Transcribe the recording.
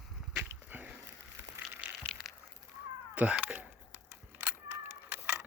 Так.